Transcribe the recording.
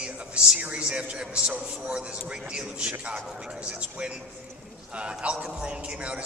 Of the series after episode 4, there's a great deal of Chicago because it's when Al Capone came out.